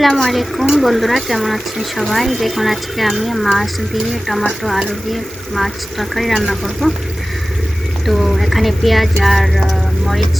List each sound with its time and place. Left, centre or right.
0.0 s speech: centre
8.0 s speech: centre